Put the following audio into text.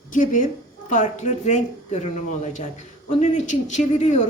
Gibi farklı renk görünümü olacak. Onun için çeviriyorum.